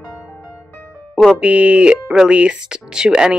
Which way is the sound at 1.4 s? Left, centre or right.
Centre.